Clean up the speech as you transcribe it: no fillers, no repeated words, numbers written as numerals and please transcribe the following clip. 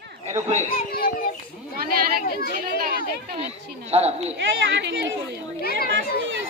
এটা ঘুরে। মানে আরেকজন ছিল, তাকে দেখতে পাচ্ছি না। স্যার, আপনি। এই।